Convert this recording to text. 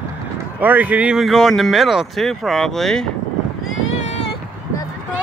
Or you could even go in the middle too, probably.